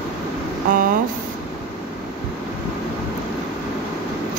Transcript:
Of.